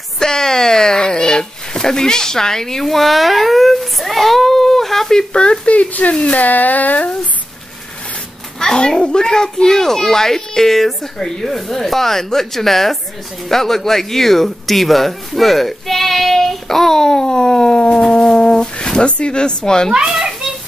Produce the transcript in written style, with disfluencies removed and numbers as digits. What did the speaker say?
Said. And these shiny ones. Oh, happy birthday, Janess. Oh, look how cute. Life is for you, look. Fun. Look, Janess. That looked like you, Diva. Look. Oh, let's see this one. Why aren't these